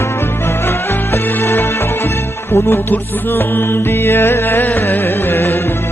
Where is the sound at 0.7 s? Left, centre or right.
Left.